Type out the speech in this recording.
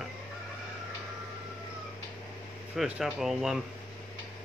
First up, I'll